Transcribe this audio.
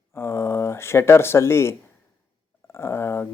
ಶಟರ್ಸಲ್ಲಿ.